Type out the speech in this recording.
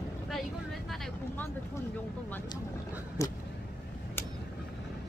나 이걸로 옛날에 고모한테 돈 용돈 많이 사 먹었어.